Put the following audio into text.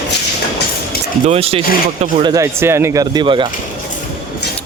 दोन स्टेशन फक्त पुढे जायचे आणि गर्दी बघा.